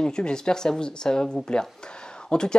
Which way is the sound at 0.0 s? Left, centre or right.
Centre.